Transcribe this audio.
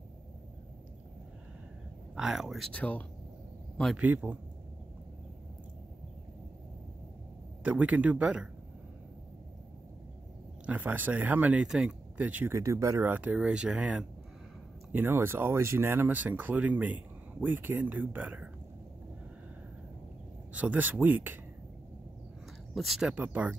I always tell my people that we can do better. And if I say, how many think that you could do better out there, raise your hand. You know, it's always unanimous, including me. We can do better. So this week, let's step up our